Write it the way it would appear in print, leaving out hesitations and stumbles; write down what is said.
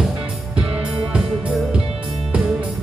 And what to do.